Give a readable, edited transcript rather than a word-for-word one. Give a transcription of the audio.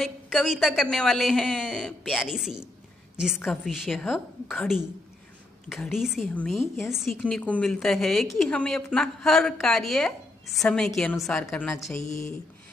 एक कविता करने वाले हैं प्यारी सी, जिसका विषय है घड़ी। घड़ी से हमें यह सीखने को मिलता है कि हमें अपना हर कार्य समय के अनुसार करना चाहिए।